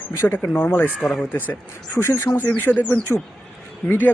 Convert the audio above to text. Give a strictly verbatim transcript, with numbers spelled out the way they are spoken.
বিষয়টাকে নর্মালাইজ করা হইতেছে। সুশীল সমাজ এ বিষয়ে দেখবেন চুপ, মিডিয়া।